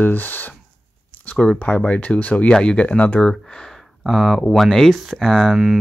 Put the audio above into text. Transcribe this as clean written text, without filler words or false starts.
Is square root pi by 2. So yeah, you get another 1/8, and